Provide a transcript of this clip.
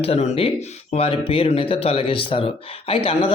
నుండి వారి పేరునైతే తొలగిస్తారు. అయితే.